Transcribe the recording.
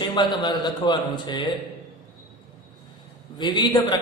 એમાં તમારે લખવાનું છે વિવિધ.